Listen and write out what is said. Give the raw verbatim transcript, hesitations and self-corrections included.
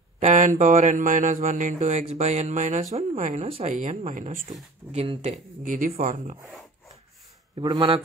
Tan power n minus one into x by n minus one minus I n minus two. గింతే, గిది formula. ఇప్పుడు మనకు.